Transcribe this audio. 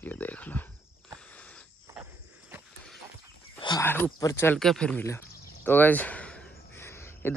ये देख लो, हाँ, ऊपर चल के फिर मिले। तो गाइस।